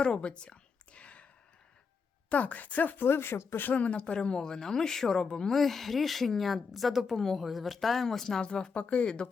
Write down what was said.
Робиться? Так, це вплив, щоб пішли ми на перемовини. А ми що робимо? Ми рішення за допомогою звертаємось навпаки до.